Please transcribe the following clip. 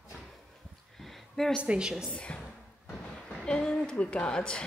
Very spacious. And we got